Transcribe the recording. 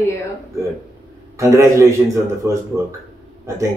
You? Good. Congratulations on the first book. I think.